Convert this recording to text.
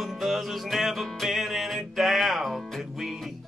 There's never been any doubt that we